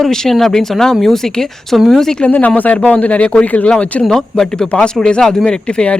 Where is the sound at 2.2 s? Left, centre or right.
Left.